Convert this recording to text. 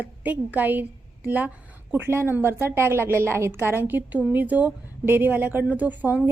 प्रत्येक गाईला कुठल्या नंबरचा टॅग लागलेला आहे, कारण की तुम्ही जो डेअरीवाल्याकडनं जो फॉर्म.